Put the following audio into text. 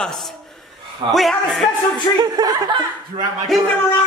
Us. We have a special treat. He's the